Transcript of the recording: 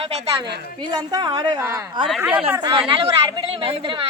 పెద్ద ఆమె. వీళ్ళంతా ఆడపిల్లలంతా. నలుగురు ఆడబిడ్డలు, మేమిద్దరం.